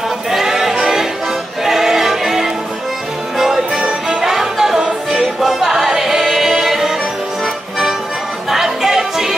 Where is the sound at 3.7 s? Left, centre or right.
Right.